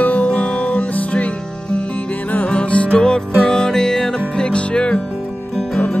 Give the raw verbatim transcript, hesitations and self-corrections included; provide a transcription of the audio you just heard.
On the street, in a storefront, in a picture of an